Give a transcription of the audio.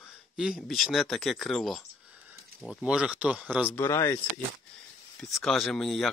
І бічне таке крило. От, може, хто розбирається і підскаже мені, як.